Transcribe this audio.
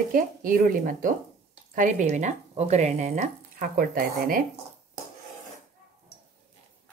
ಅದಕ್ಕೆ ಈರುಳ್ಳಿ ಮತ್ತು ಕರಿಬೇವಿನ ಒಗ್ಗರಣೆಯನ್ನು ಹಾಕ್ಕೊಳ್ತಾ ಇದ್ದೇನೆ.